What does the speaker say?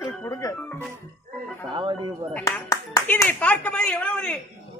கொடுங்க. இதை பார்க்கும்போது எவ்வளவு ஒரு